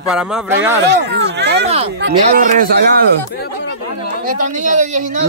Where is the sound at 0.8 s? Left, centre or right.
Right.